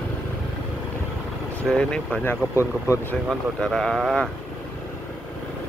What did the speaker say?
Sini banyak kebun-kebun sengon, saudara.